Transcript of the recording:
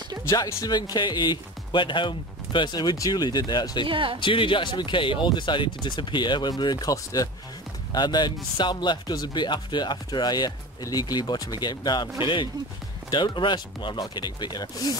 Jackson and Katie went home first, and with Julie, didn't they, actually? Yeah. Julie, Jackson and Katie all decided to disappear when we were in Costa. And then Sam left us a bit after I illegally bought him a game. No, I'm kidding. Don't arrest me. Well, I'm not kidding, but you know. You